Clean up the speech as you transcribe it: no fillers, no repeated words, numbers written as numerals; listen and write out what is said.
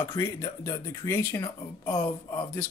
The creation of this.